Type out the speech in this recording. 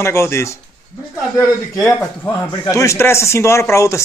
Um negócio desse. Brincadeira de quê, rapaz? Tu fala uma brincadeira. Tu estressa assim de uma hora pra outra.